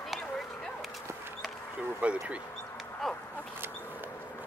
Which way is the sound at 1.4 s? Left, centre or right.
Centre.